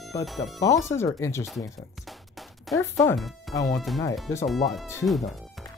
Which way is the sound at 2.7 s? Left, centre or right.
Centre.